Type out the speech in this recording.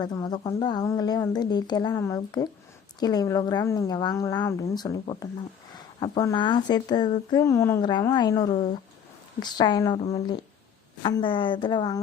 முதற்கொண்டு அவங்களே வந்து டீட்டெயிலாக நம்மளுக்கு கீழே இவ்வளோ கிராம் நீங்கள் வாங்கலாம் அப்படின்னு சொல்லி போட்டிருந்தாங்க. அப்போது நான் சேர்த்ததுக்கு 3 gram 500 extra 500 milli அந்த இதில் வாங்க.